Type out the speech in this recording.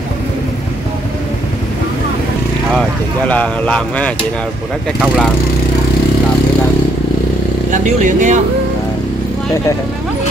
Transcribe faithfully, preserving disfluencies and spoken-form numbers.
Ờ, chị cho là làm ha, chị nào phụ trách cái khâu làm làm cái làm làm điêu luyện nghe không? À.